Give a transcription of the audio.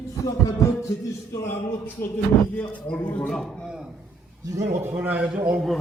수확할 때 제주 수도하고 추워지면 이게 얼음이구나. 이걸 어떻게 놔야지 얼굴.